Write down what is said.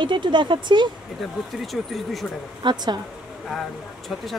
এটা একটু দেখাচ্ছি। এটা 32 34 200 টাকা। আচ্ছা। আর 36।